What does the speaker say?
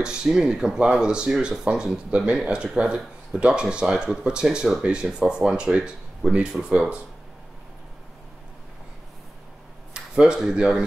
Which seemingly comply with a series of functions that many aristocratic production sites with potential ambition for foreign trade would need fulfilled. Firstly, the